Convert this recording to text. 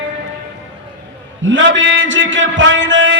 নবীজিকে পাই নাই।